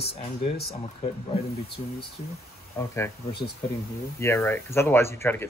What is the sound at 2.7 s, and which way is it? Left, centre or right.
Speech, centre.